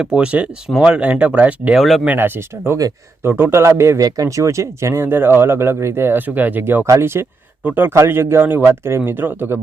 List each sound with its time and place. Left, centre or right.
0.0 s speech: centre
1.7 s speech: centre
2.0 s a man's voice: right
4.0 s speech: right
5.0 s speech: right
7.0 s a man's voice: right
7.6 s speech: right
8.0 s speech: right